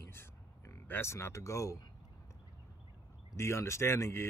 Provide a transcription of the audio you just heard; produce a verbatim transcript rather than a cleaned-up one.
And that's not the goal. The understanding is,